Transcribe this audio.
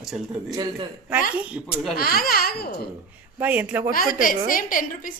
చెల్తుంది. చెల్తుంది. నాకి. ఇప్పుడు ఆగు, ఆగు. బా, ఎంతలో కొట్టుకుంటారు? Same 10 rupees.